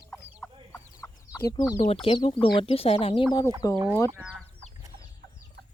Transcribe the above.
เก็บลูกโดด เก็บลูกโดด อยู่ไสล่ะ มีบ่ลูกโดด